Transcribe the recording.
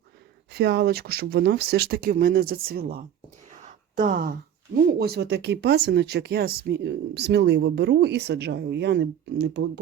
фіалочку, щоб вона все ж таки в мене зацвіла. Так, ну ось отакий пасиночок я сміливо беру і саджаю. Я не